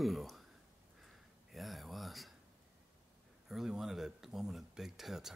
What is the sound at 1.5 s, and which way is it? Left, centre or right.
Speech, centre.